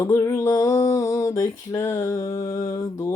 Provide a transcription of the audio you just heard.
Sabırla bekle.